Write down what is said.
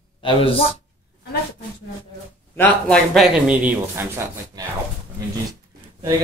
That was... What? I'm about to punch him in the throat. Not like back in medieval times, not like now. I mean, geez.